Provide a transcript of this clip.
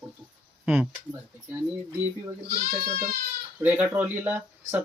पडतो बऱ्यापैकी. आणि DAP वगैरे जर विचार केला तर एका ट्रॉलीला.